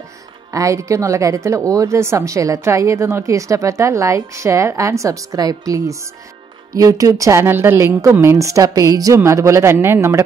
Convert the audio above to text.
ആയിരിക്കും എന്നുള്ള കാര്യത്തിൽ ഒരു സംശയമില്ല. ട്രൈ ചെയ്ത് നോക്കി ഇഷ്ടപ്പെട്ടാൽ like, share and subscribe please. YouTube ചാനലിന്റെ ലിങ്കും ഇൻസ്റ്റാ പേജും അതുപോലെ തന്നെ നമ്മുടെ